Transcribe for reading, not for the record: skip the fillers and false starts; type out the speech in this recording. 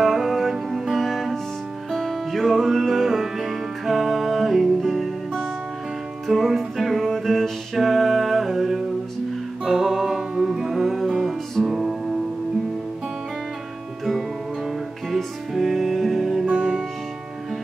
Darkness, your loving kindness tore through the shadows of my soul. The work is finished.